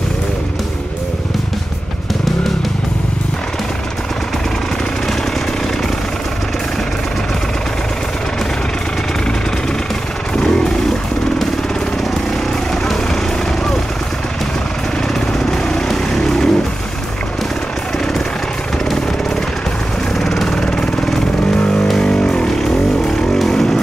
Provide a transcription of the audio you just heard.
(no speech)